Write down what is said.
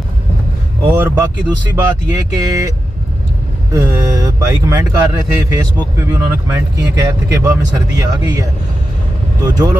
और बाकी दूसरी बात ये कि भाई कमेंट कर रहे थे, फेसबुक पे भी उन्होंने कमेंट किए, कह रहे थे कि अबहा में सर्दी आ गई है। तो जो